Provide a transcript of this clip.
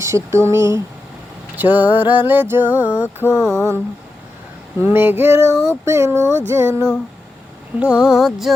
তুমি চড়ালে যখন, মেঘেরও পেল যেন লজ্জা।